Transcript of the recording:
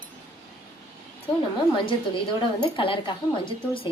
So நம்ம மஞ்சத்தூள் இதோட வந்து கலருக்காக மஞ்சத்தூள்.